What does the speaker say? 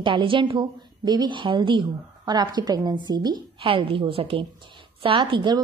Intelligent हो, baby healthy हो और आपकी प्रेगनेंसी भी हेल्दी हो सके। साथ ही गर्भ।